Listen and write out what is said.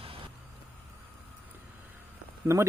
இந்த மாதிரி.